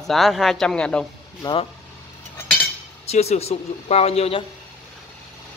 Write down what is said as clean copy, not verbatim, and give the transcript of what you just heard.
Giá 200.000 đồng. Đó. Chưa sử dụng qua bao nhiêu nhá.